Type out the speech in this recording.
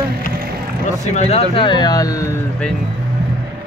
Prossima data è al 20.